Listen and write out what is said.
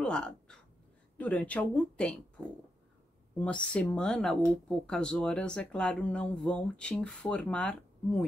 Lado durante algum tempo. Uma semana ou poucas horas, é claro, não vão te informar muito.